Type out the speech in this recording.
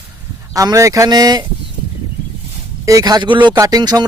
আমরা এখানে এই ঘাসগুলো কাটিং।